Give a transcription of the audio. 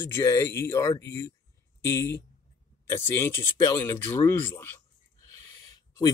J-E-R-U-E. That's the ancient spelling of Jerusalem. We've